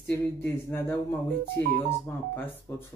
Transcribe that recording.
3 days now, that woman wey tear her husband passport.